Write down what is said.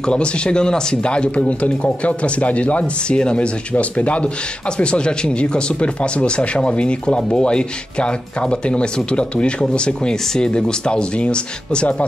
Você chegando na cidade ou perguntando em qualquer outra cidade lá de Siena mesmo, se estiver hospedado, as pessoas já te indicam, é super fácil você achar uma vinícola boa aí, que acaba tendo uma estrutura turística para você conhecer, degustar os vinhos. Você vai